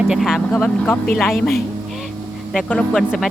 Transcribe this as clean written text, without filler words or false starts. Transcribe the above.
จะถามเขาว่ามัน copyright ไหม แต่ก็รบกวนสมา